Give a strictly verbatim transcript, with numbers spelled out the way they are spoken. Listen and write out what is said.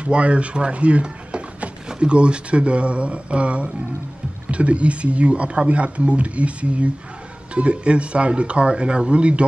Wires right here, it goes to the um, to the E C U. I'll probably have to move the E C U to the inside of the car, and I really don't.